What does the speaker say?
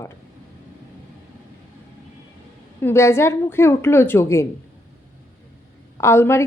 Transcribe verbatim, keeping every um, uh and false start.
বেজার মুখে উঠল যোগেন। আলমারি।